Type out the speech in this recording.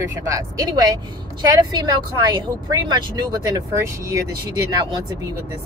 Box. Anyway, she had a female client who pretty much knew within the first year that she did not want to be with this